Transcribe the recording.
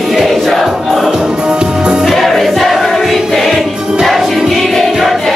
There is everything that you need in your day.